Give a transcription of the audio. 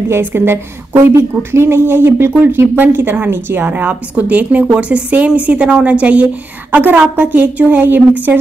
दिया, इसके अंदर कोई भी गुठली नहीं है, ये बिल्कुल रिबन की तरह नीचे आ रहा है। आप इसको देख लें गौर से, सेम इसी तरह होना चाहिए। अगर आपका केक जो है ये मिक्सचर।